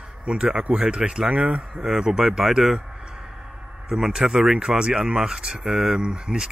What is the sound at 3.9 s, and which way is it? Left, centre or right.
Speech, centre.